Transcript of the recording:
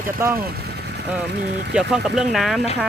จะต้อง มีเกี่ยวข้องกับเรื่องน้ำนะคะ